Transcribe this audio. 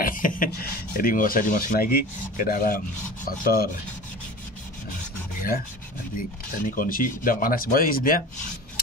Jadi nggak usah dimasukin lagi ke dalam, kotor. Nah, gitu ya. Nanti kita ini kondisi udah panas semuanya isinya.